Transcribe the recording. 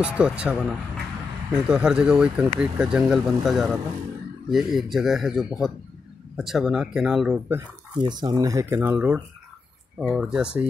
कुछ तो अच्छा बना, नहीं तो हर जगह वही कंक्रीट का जंगल बनता जा रहा था। ये एक जगह है जो बहुत अच्छा बना कैनाल रोड पे। ये सामने है कैनाल रोड, और जैसे ही।